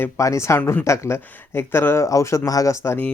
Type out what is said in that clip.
पाणी सांडून टाकलं. एकतर औषध महाग असतं आणि.